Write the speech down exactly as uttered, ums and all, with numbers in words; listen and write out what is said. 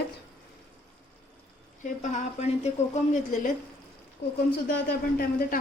हे पहा, आपण इथे कोकम घेतलेले आहेत. कोकमसुद्धा आता आपण त्यामध्ये टाक.